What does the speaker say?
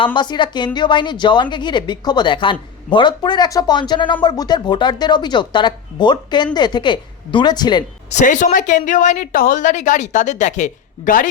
গ্রামবাসীরা কেন্দ্রীয় বাহিনীর জওয়ানকে ঘিরে বিক্ষোভ দেখান। ভরতপুরের 155 নম্বর বুথের ভোটারদের অভিযোগ, তারা ভোট কেন্দ্রে থেকে দূরে ছিলেন। সেই সময় কেন্দ্রীয় বাহিনীর টহলদারি গাড়ি তাদের দেখে। গাড়ি।